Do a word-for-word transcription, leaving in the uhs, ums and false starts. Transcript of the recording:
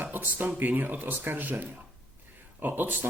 Odstąpienie od oskarżenia. O odstąpienie.